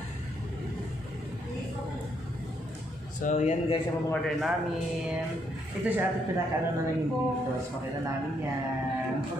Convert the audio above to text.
So, yan guys, yung mga order namin. Ito siya ate, pinakaano na namin dito. So, makita namin yan.